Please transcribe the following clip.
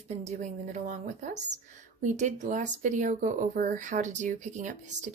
Been doing the knit along with us. We did the last video go over how to do picking up stitch.